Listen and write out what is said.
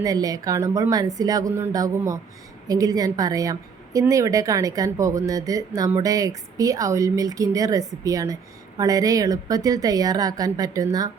എന്നല്ലേ? കാണുമ്പോൾ മനസ്സിലാകുന്നുണ്ടാകുമോ? എങ്കിൽ ഞാൻ പറയാം. ഇന്ന് ഇവിടെ കാണിക്കാൻ പോകുന്നത് നമ്മുടെ XP അവൽ മിൽക്കിന്റെ റെസിപ്പിയാണ്. വളരെ എളുപ്പത്തിൽ തയ്യാറാക്കാൻ പറ്റുന്ന.